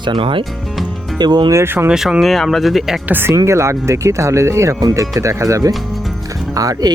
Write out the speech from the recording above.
হয়। এবং এর সঙ্গে সঙ্গে আমরা যদি একটা সিঙ্গেল আখ দেখি তাহলে এরকম দেখতে দেখা যাবে। আর এই